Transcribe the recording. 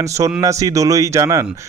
সন্ন্যাসী দোলই জানান,